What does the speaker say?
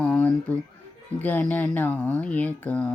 గణనాయక.